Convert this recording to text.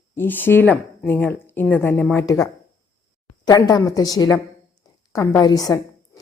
ഈ ശീലം നിങ്ങൾ ഇന്ന് തന്നെ മാറ്റുക. രണ്ടാമത്തെ ശീലം കമ്പാരിസൺ.